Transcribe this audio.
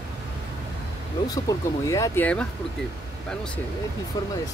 Lo uso por comodidad y además porque, no sé, es mi forma de